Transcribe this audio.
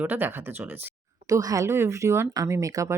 দেখাতে চলেছি। তো হ্যালো এভরিওয়ান, আমি মেকআপ।